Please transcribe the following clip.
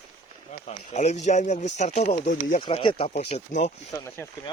No tam, Ale widziałem, jak wystartował do niej, jak rakieta poszedł, no. I co, na ciężko miał?